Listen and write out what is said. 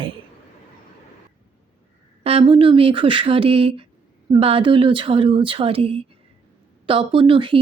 এমনও মেঘস্বরে বাদল ঝড় ঝরে, তপন।